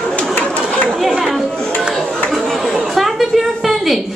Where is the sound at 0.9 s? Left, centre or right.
Centre.